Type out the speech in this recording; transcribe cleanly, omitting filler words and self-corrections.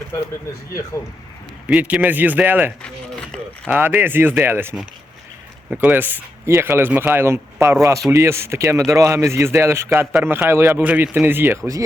Тепер би не з'їхав. Відки ми з'їздили? Ну, а що? А де з'їздили ми? Ми колись їхали з Михайлом пару раз у ліс, такими дорогами з'їздили, що каже, тепер Михайло, я би вже відти не з'їхав.